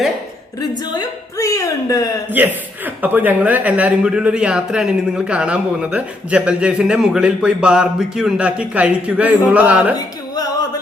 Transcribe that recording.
റിജോയും പ്രിയുണ്ട്. Yes. അപ്പൊ ഞങ്ങള് എല്ലാരും കൂടിയുള്ള ഒരു യാത്രയാണ് ഇനി നിങ്ങൾ കാണാൻ പോകുന്നത്. ജബൽ ജയ്സിന്റെ മുകളിൽ പോയി ബാർബിക്യൂ ഉണ്ടാക്കി കഴിക്കുക എന്നുള്ളതാണ്.